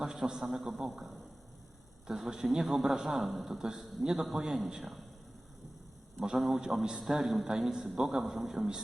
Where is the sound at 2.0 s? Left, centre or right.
Centre.